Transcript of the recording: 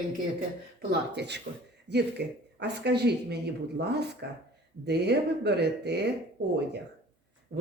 Яке платтячко. Дітки, а скажіть мені, будь ласка, де ви берете одяг?